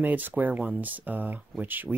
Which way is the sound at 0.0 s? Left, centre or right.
Right.